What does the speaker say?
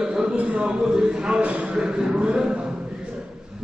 Галбузна.